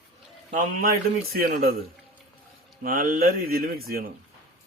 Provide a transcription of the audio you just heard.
നന്നായിട്ട് മിക്സ് ചെയ്യണം. അത് നല്ല രീതിയിൽ മിക്സ് ചെയ്യണം.